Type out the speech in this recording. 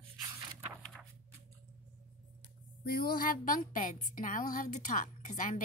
We will have bunk beds, and I will have the top, because I'm big.